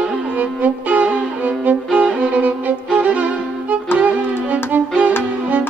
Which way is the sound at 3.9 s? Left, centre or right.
Right.